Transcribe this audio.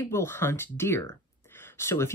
Will hunt deer. So if